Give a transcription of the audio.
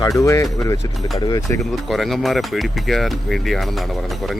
കടുവയെ ഇവർ വെച്ചിട്ടുണ്ട്. കടുവ വെച്ചേക്കുന്നത് കുരങ്ങന്മാരെ പേടിപ്പിക്കാൻ വേണ്ടിയാണെന്നാണ് പറയുന്നത്. കുരങ്ങ്.